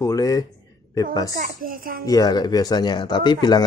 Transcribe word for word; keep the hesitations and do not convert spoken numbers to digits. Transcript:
Boleh bebas. Oh, kayak biasanya. Iya, kayak biasanya. Tapi bilangan.